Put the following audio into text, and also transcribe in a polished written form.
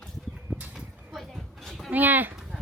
นี่ไง